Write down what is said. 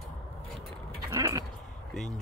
به.